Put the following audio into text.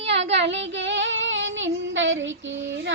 గలిగే నిందరికి.